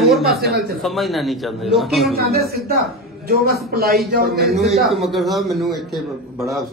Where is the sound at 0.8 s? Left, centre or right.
Centre.